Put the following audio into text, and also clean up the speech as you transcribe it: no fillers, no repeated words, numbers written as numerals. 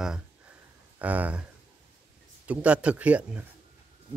Chúng ta thực hiện.